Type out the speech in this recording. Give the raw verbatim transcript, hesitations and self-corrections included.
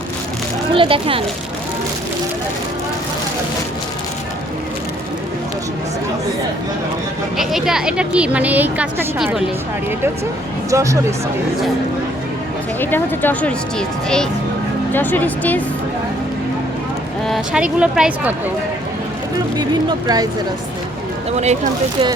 খুলে দেখান। এ- এটা এটা কি, মানে এই কাজটাকে কি বলে? শাড়ি, এটা হচ্ছে যশোর স্টিচ। আচ্ছা, এটা হচ্ছে যশোর স্টিচ। এই যশোর স্টিচ শাড়িগুলোর প্রাইস কত? এগুলো বিভিন্ন প্রাইজের আছে, যেমন এখান থেকে।